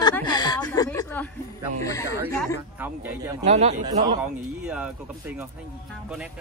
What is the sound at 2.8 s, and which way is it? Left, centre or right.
Speech, centre.